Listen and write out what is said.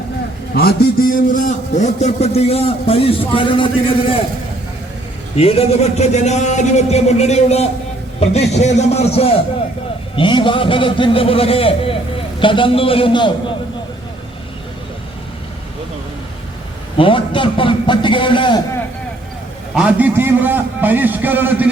അതിതീവ്ര വോട്ടർ പട്ടിക പരിഷ്കരണത്തിനെതിരെ ഇടതുപക്ഷ ജനാധിപത്യ മുന്നണിയുടെ പ്രതിഷേധ മാർച്ച് ഈ വാഹനത്തിന്റെ പുറകെ കടന്നുവരുന്നു. വോട്ടർ പട്ടികയുടെ അതിതീവ്ര പരിഷ്കരണത്തിന്.